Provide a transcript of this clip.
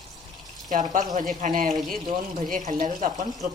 4-5 भजे खाण्याऐवजी 2 भजे खाल्ल्यातच आपण तृप्त.